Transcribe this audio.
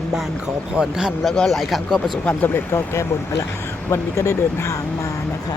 บานขอพรท่าน แล้วก็หลายครั้งก็ประสบความสำเร็จก็แก้บนไปละวันนี้ก็ได้เดินทางมานะคะ